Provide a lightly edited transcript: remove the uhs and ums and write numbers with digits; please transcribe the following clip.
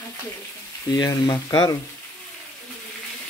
Y es el más caro.